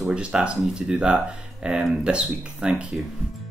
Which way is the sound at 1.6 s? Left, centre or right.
Centre.